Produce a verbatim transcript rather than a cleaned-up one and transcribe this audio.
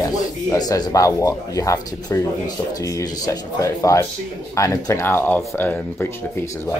Yes, that says about what you have to prove and stuff to use in section thirty-five, and a printout of um, breach of the peace as well.